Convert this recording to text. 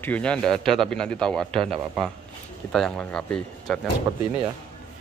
Audionya ndak ada, tapi nanti tahu ada, ndak apa-apa. Kita yang lengkapi. Catnya seperti ini ya.